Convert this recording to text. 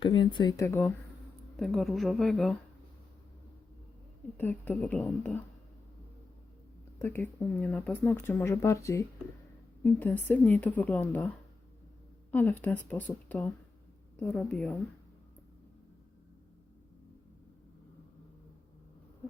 Więcej tego różowego. I tak to wygląda. Tak jak u mnie na paznokciu, może bardziej intensywniej to wygląda, ale w ten sposób to robiłam.